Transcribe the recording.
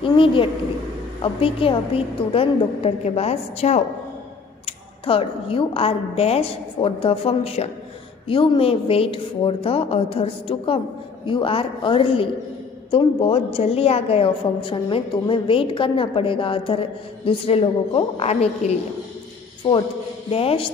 Immediately, अभी के अभी तुरंत डॉक्टर के पास जाओ। Third, you are dash for the function, you may wait for the others to come. You are early, तुम बहुत जल्दी आ गए हो फंक्शन में, तुम्हें वेट करना पड़ेगा अदर दूसरे लोगों को आने के लिए। Fourth, dash.